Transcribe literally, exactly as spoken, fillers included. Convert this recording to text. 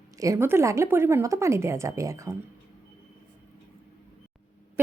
এর মধ্যে লাগলে পরিমাণ মতো পানি দেওয়া যাবে এখন।